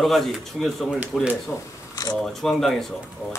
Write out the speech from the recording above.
여러 가지 중요성을 고려해서 중앙당에서.